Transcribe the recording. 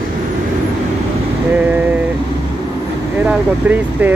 Era algo triste.